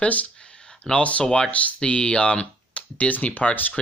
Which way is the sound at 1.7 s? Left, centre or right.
Left.